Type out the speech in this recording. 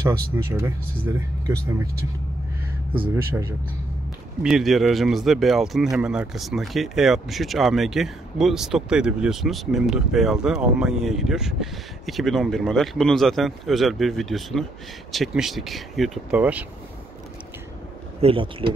Çalıştığını şöyle sizlere göstermek için hızlı bir şarj yaptım. Bir diğer aracımız da B6'nın hemen arkasındaki E63 AMG. Bu stoktaydı biliyorsunuz. Memduh Bey aldı. Almanya'ya gidiyor. 2011 model. Bunun zaten özel bir videosunu çekmiştik. YouTube'da var. Öyle hatırlıyorum.